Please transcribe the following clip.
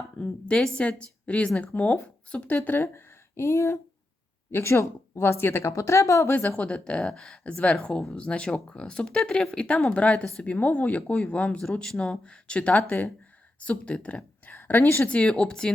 10 різних мов субтитри. І якщо у вас є така потреба, ви заходите зверху в значок субтитрів і там обираєте собі мову, якою вам зручно читати субтитри. Раніше цієї опції